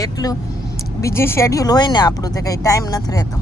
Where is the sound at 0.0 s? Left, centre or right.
Centre.